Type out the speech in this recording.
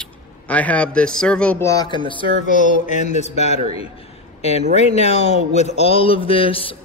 I have this servo block and the servo and this battery. And right now, with all of this